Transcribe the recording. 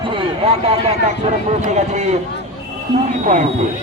1-1-1-1 করে পৌঁছে গেছে 20 পয়েন্টে।